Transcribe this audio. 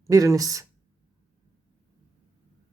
Biriniz.